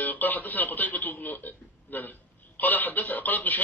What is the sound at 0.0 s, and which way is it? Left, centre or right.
A man's voice, left.